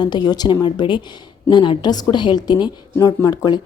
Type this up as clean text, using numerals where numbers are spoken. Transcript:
ಅಂತ ಯೋಚನೆ ಮಾಡಬೇಡಿ. ನಾನು ಅಡ್ರೆಸ್ ಕೂಡ ಹೇಳ್ತೀನಿ, ನೋಟ್ ಮಾಡ್ಕೊಳ್ಳಿ.